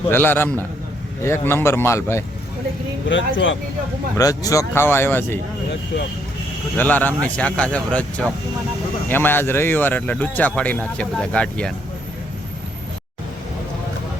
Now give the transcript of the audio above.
જલારામના એક નંબર માલ ભાઈ. વ્રજ ચોક ખાવા આવ્યા છે. જલારામની શાખા છે વ્રજ ચોક. એમાં આજ રવિવાર એટલે ડુચ્ચા ફાડી નાખશે બધા ગાંઠિયાના.